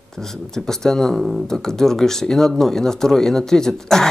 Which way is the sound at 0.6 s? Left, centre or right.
Centre.